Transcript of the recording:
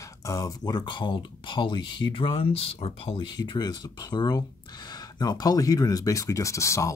of what are called polyhedrons, or polyhedra is the plural. Now, a polyhedron is basically just a solid.